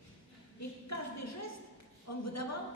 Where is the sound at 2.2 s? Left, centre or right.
Left.